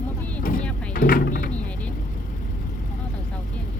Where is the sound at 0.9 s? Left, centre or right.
Left.